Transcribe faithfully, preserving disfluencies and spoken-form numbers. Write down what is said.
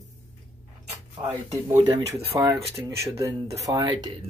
I did more damage with the fire extinguisher than the fire did.